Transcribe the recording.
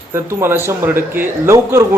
तर तुम्हाला 100% लवकर गुण.